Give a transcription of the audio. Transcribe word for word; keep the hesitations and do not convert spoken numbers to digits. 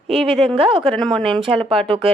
ఈ విధంగా ఒక రెండు మూడు నిమిషాల పాటు.